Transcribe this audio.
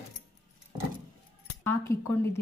ಹಾಕಿಕ್ಕೊಂಡಿದ್ದೀನಿ.